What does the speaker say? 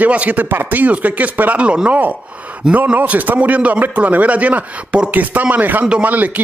Lleva 7 partidos, que hay que esperarlo. No, no, no, se está muriendo de hambre con la nevera llena porque está manejando mal el equipo.